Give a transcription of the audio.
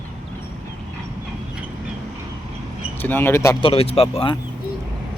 சரி, நாங்கள் அப்படியே தட்டத்தோட வச்சு பார்ப்போம்.